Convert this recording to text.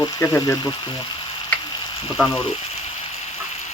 কেফে 10 টাকা। বোতানোরু।